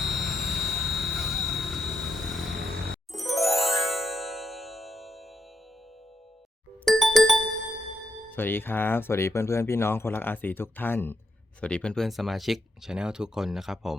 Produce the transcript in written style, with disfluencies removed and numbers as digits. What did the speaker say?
สวัสดีครับ สวัสดีเพื่อนๆพี่น้องคนรัก RC ทุกท่าน สวัสดีเพื่อนๆสมาชิก Channel ทุกคนนะครับผม